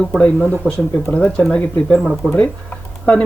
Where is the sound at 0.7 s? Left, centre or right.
Right.